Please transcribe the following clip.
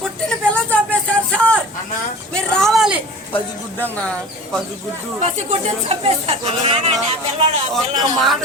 పుట్టిన పిల్లలు చంపేశారు సార్, మీరు రావాలి. పసిగుడ్డు అన్న, పసిగుడ్డు. పసిగుడ్డను చంపేశారు. ఒక్క మాట.